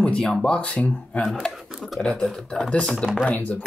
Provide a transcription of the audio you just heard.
With the unboxing, and this is the brains of